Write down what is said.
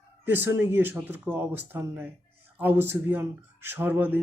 পেছনে গিয়ে সতর্ক অবস্থান নেয়। আবু সুফিয়ান সর্বাধুনিক।